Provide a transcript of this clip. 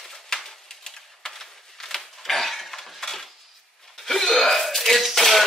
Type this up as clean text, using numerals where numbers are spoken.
It's